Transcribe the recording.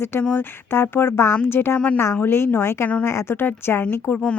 Paracetamol, তারপর বাম, যেটা আমার না হলেই নয়, কেননা এতটা জার্নি করব।